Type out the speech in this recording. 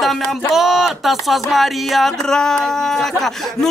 Minha bota, suas Maria Draca. No